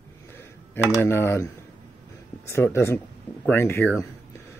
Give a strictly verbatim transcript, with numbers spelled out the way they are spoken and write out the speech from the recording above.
And then uh, so it doesn't grind here.